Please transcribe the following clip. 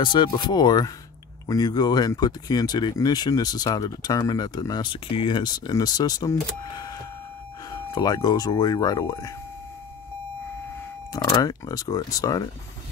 I said before, when you go ahead and put the key into the ignition, this is how to determine that the master key is in the system. The light goes away right away. All right, let's go ahead and start it.